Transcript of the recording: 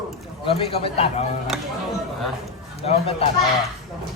แล้วพี่ก็ไปตัดเอานะ แล้วไปตัดเอาอะ